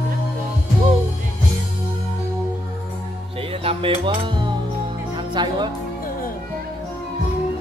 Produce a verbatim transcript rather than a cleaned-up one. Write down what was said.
Sĩ đam mê quá, ăn say quá.